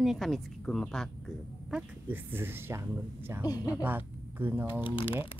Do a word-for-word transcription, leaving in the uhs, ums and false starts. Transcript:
ね、かみつきくんもパクパク。うすしゃむちゃんはバッグの上。